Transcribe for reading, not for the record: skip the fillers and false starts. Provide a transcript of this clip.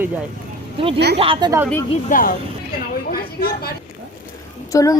যায়। তুমি ডিমটা হাতে দাও, দিয়ে গিট দাও। চলুন।